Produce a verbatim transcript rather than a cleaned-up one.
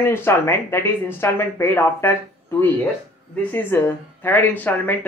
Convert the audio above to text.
Installment, that is installment paid after two years. This is uh, third installment.